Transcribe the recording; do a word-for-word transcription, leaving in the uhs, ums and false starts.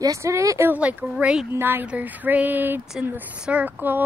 Yesterday it was like raid night. There's raids in the circle.